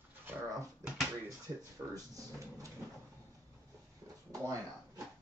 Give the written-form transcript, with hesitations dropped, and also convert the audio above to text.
Fire off the greatest hits first. Why not?